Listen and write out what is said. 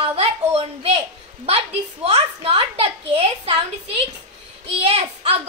Our own way. But this was not the case 76 years ago.